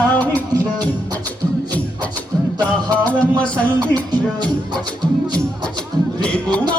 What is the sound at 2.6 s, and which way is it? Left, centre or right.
Music, centre.